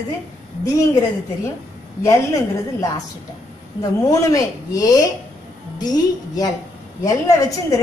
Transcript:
டிங்கிறது தெரியும், எல்லுங்கிறது last term. இந்த மூணுமே ஏ டி எல், எல்லை வச்சு இந்த.